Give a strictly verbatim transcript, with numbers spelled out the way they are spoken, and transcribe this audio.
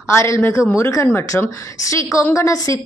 அருள்மிகு முருகன் மற்றும் ஸ்ரீ கொங்கண சித்.